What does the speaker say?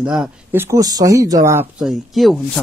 यसको सही जवाब चाहिँ के हुन्छ?